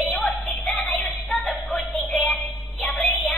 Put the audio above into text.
Него всегда дают что-то вкусненькое. Я проверял.